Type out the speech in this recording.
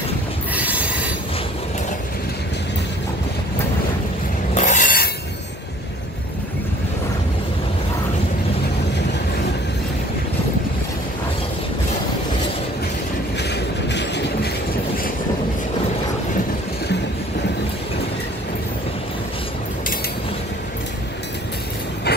(no speech)